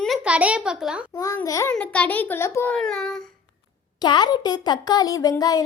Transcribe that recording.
இன்னும் கடையை பார்க்கலாம் வாங்க, அந்த கடைக்குள்ளே போகலாம். கேரட்டு, தக்காளி, வெங்காயம்.